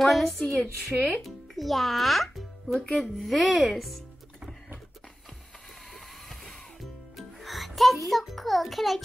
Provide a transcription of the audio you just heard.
Want to see a trick? Yeah. Look at this. That's so cool. Can I